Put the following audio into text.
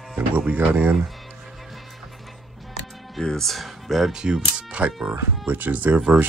And what we got in is Badcubes Piper, which is their version.